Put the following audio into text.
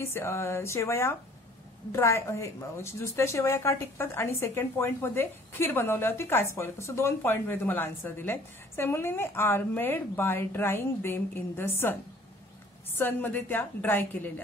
शेवया ड्राय, हे नुसत्या शेवया का टिकतात आणि सेकंड पॉईंटमध्ये खीर बनवल्यावरती काय स्पॉईल, असं दोन पॉईंटमध्ये तुम्हाला आन्सर दिलाय. Semolina are made by drying them in the sun. सनमध्ये त्या ड्राय केलेल्या.